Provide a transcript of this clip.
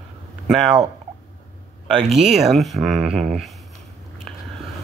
Now, again,